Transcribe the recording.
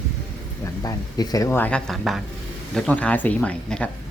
หลังบ้านติดเสร็จเมื่อวานครับ3บานเดี๋ยวต้องทาสีใหม่นะครับ